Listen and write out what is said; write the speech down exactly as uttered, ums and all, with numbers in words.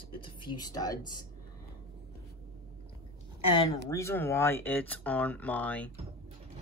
It's a few studs. And reason why it's on my